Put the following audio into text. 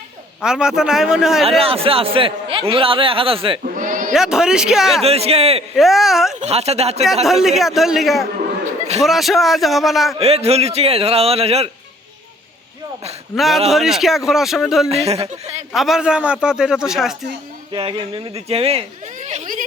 আর মাথা নাই মনে হয় রে। আরে আছে আছে, উমর আরো এক হাত আছে। এ ধরিস কে? এ ধরিস কে? এ হাত সাথে হাত সাথে। এ ধরলি কে, ধরলি কে? ঘোরার সময় আজ হবে না। এ ধরিস কে? ধরা হবে না স্যার। না ধরিস কে? ঘোরার সময় ধরলি, আবার যা মাথা, এটা তো শাস্তি। এমনি এমনি দিচ্ছি আমি।